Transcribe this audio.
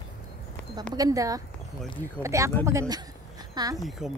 Diba maganda? Pati ako maganda. Ha?